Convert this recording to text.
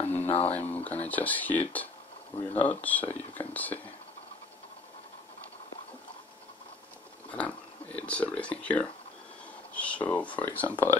And now I'm gonna just hit reload so you can see. It's everything here. So for example,